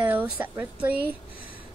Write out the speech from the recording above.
Separately.